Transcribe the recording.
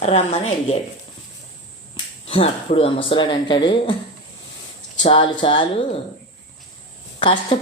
రమ్మని అడిగాడు. అప్పుడు ఆ ముసలాడు అంటాడు, చాలు చాలు.